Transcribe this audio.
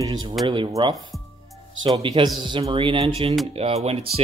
Engine's really rough. So because this is a marine engine, when it's